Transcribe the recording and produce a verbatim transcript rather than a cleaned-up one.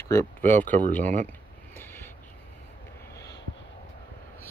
Script valve covers on it.